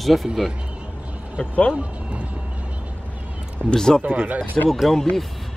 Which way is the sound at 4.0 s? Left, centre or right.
Right.